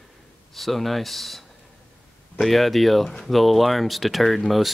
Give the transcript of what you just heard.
So nice. But yeah, the alarms deterred most